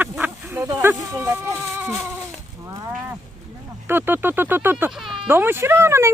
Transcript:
너도 아니건 같아. 또, 또, 또, 또, 또, 또, 또. 너무 싫어하는.